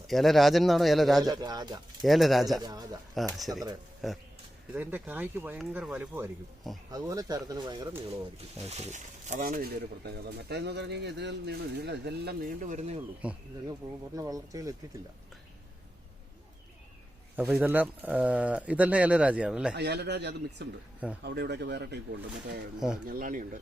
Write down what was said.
ഏലരാജൻ എന്നാണോ ഏലരാജ? രാജ. ഏലരാജ. രാജ. ആ ശരി. ഇതിന്റെ കായ്ക്ക് ഭയങ്കര വലുപ്പമായിരിക്കും, അതുപോലെ ചരത്തിന് ഭയങ്കര നീളമായിരിക്കും. ശരി. അതാണ് ഇതിന്റെ ഒരു പ്രത്യേകത. മറ്റേന്ന് പറഞ്ഞു കഴിഞ്ഞാൽ ഇതിൽ നീളം, ഇതെല്ലാം നീണ്ടു വരുന്നേ ഉള്ളൂ. ഇതങ്ങ് പൂർണ്ണ വളർച്ചയിൽ എത്തിയിട്ടില്ല. അപ്പോൾ ഇതെല്ലാം ഏലരാജയാണല്ലേ? ഏലരാജ അത് മിക്സ് ഉണ്ട്. അവിടെ ഇവിടെയൊക്കെ വേറെ ടൈപ്പുണ്ട്, മറ്റേ ഞെള്ളാണിയുണ്ട്.